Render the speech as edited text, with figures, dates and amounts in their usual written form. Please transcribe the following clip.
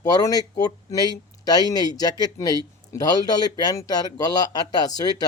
পরনে কোট নেই, টাই নেই, জ্যাকেট নেই, ঢলঢলে প্যান্ট আর গলা আটা সোয়েটার।